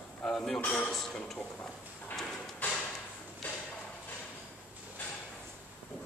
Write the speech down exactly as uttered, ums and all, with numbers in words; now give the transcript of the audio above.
Uh, Neil Jervis is going to talk about.